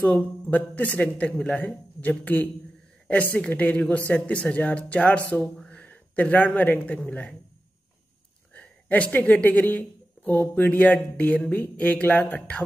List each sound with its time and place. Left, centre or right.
0.0 s speech: centre
8.5 s speech: centre